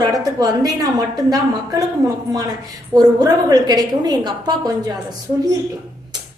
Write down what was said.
இடத்துக்கு வந்தேன்னா மட்டும்தான் மக்களுக்கும் உனக்குமான ஒரு உறவுகள் கிடைக்கும்னு எங்கள் அப்பா கொஞ்சம் அதை சொல்லியிருக்கலாம்.